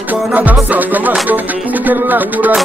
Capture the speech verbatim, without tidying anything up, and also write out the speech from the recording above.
Kadasa Kamaso, Sikirna Kura.